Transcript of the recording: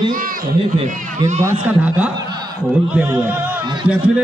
कहे थे गेंदबाज का धागा खोलते हुए।